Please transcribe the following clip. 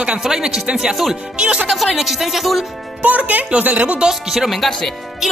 Alcanzó la inexistencia azul. Y nos alcanzó la inexistencia azul porque los del Reboot 2 quisieron vengarse. Y